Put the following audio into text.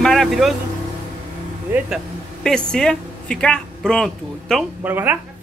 Maravilhoso. Eita, PC ficar pronto. Então, bora guardar?